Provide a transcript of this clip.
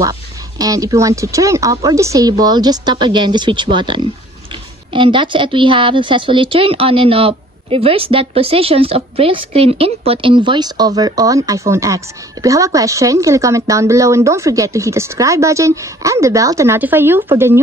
Up. And if you want to turn off or disable, just tap again the switch button. And that's it, we have successfully turned on and off reverse that positions of Braille screen input in VoiceOver on iPhone X. If you have a question, can comment down below and don't forget to hit the subscribe button and the bell to notify you for the new